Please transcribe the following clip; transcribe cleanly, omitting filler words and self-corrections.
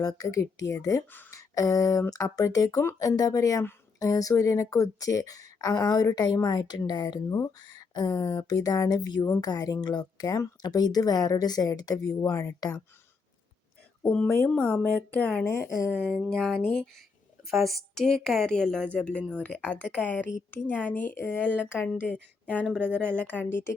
ഒക്കെ കിട്ടിയത്. അപ്പോഴത്തേക്കും എന്താ പറയുക, സൂര്യനൊക്കെ ഉച്ച ആ ഒരു ടൈം ആയിട്ടുണ്ടായിരുന്നു. അപ്പോൾ ഇതാണ് വ്യൂവും കാര്യങ്ങളൊക്കെ. അപ്പോൾ ഇത് വേറൊരു സൈഡത്തെ വ്യൂ ആണ് കേട്ടോ. ഉമ്മയും മാമയൊക്കെയാണ്. ഞാൻ ഫസ്റ്റ് കയറിയല്ലോ ജബലുന്നൂർ, അത് കയറിയിട്ട് ഞാൻ എല്ലാം കണ്ട്, ഞാനും ബ്രദറും എല്ലാം കണ്ടിട്ട്.